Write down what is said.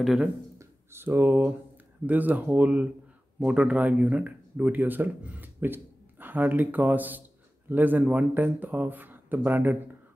I did it. So this is a whole motor drive unit, do it yourself, which hardly costs less than 1/10 of the branded